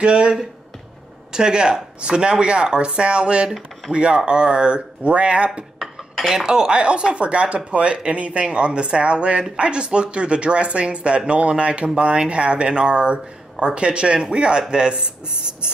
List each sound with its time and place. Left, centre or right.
0.0 s speech: right
6.2 s speech: centre